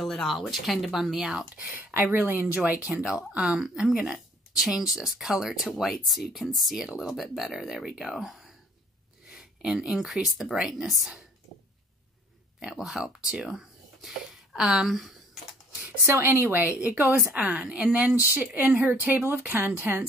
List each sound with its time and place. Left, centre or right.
0.0 s speech: centre
2.1 s a woman's voice: right
2.7 s speech: centre
12.6 s speech: centre
14.9 s a sound: centre
16.1 s a woman's voice: right
17.5 s speech: centre
18.1 s a woman's voice: right